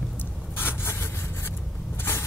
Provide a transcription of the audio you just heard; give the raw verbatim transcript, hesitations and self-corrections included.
(no speech)